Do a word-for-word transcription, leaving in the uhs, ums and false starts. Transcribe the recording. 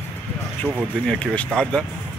شوفوا الدنيا كيفاش تعدى.